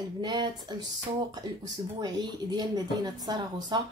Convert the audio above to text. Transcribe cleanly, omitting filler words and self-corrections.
البنات السوق الأسبوعي ديال مدينة ساراغوسا.